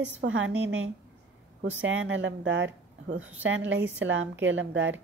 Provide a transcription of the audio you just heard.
इस्फ़हानी ने हुसैन अलैहिस्सलाम के अलमदार।